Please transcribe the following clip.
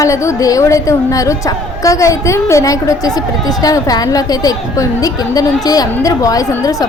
లేదు, దేవుడు అయితే ఉన్నారు. చక్కగా అయితే వినాయకుడు వచ్చేసి ప్రతిష్ట ఫ్యాన్లోకి అయితే ఎక్కిపోయింది. కింద నుంచి అందరు బాయ్స్ అందరూ.